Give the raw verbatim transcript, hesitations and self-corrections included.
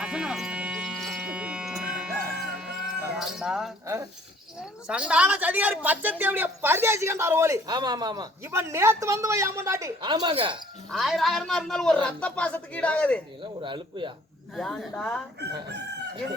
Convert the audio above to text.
ஏன்டா? சண்டால சதிகாரி பச்சை தேவடிய பரதேசி கண்டார் ஓலி. ஆமா ஆமா ஆமா. இவன் நேத்து வந்தவன் ஏன் பொண்டாட்டி. ஆமாங்க. ஆயிரம் ஆயிரம் தான் இருந்தாலும் ஒரு ரத்த பாசத்துக்கு ஈடாகாது. இதெல்லாம் ஒரு அலுப்புயா. ஏன்டா?